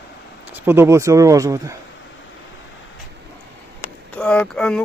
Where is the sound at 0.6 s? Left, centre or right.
Centre.